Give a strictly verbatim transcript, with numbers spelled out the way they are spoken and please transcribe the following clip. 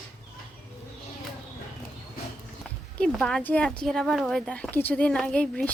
কি বাজে আজকের আবার ওয়েদার, কিছুদিন আগেই বৃষ্টি।